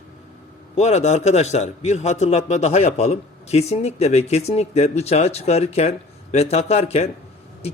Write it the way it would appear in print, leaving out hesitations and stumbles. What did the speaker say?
Bu arada arkadaşlar, bir hatırlatma daha yapalım. Kesinlikle ve kesinlikle bıçağı çıkarırken ve takarken